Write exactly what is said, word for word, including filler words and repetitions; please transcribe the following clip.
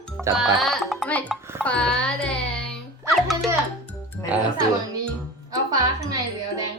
จัดไป ฟ้าไม่ฟ้าแดงอ่ะให้เลือก อ่า สามหวังดีเอาฟ้าข้างในหรือเอาแดง